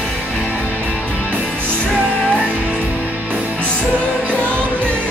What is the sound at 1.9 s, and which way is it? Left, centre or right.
Music, left.